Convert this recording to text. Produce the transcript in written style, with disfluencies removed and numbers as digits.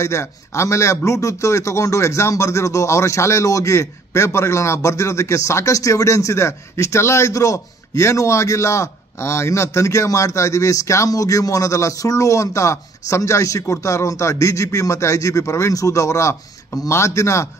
ಇದೆ. ಆಮೇಲೆ ಬ್ಲೂಟೂತ್ ತಗೊಂಡು ಎಕ್ಸಾಮ್ ಬರ್ದಿರೋದು, ಅವರ ಶಾಲೆಯಲ್ಲಿ ಹೋಗಿ ಪೇಪರ್ಗಳನ್ನ ಬರ್ದಿರೋದಕ್ಕೆ ಸಾಕಷ್ಟು ಎವಿಡೆನ್ಸ್ ಇದೆ. ಇಷ್ಟೆಲ್ಲ ಇದ್ರು ಏನೂ ಆಗಿಲ್ಲ, ಇನ್ನ ತನಿಖೆ ಮಾಡ್ತಾ ಇದ್ದೀವಿ, ಸ್ಕ್ಯಾಮು ಗೀಮು ಅನ್ನೋದೆಲ್ಲ ಸುಳ್ಳು ಅಂತ ಸಮಜಾಯಿಷಿ ಕೊಡ್ತಾ ಇರುವಂಥ DGP ಮತ್ತು IGP Praveen Sood ಅವರ ಮಾತಿನ.